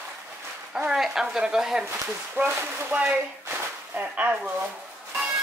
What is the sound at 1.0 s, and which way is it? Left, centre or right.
Speech, centre.